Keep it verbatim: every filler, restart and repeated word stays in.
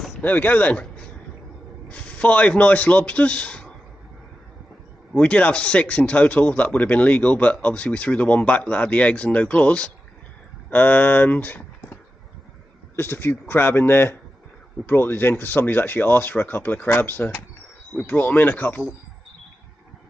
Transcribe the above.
There we go then. Five nice lobsters. We did have six in total. That would have been legal, but obviously we threw the one back that had the eggs and no claws. And just a few crab in there. We brought these in because somebody's actually asked for a couple of crabs, so we brought them in a couple.